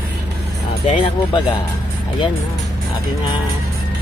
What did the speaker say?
Biyahe na po baga. Ayan, aking.